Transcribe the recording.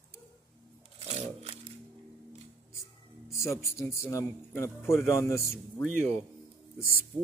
substance, and I'm going to put it on this reel, the spool.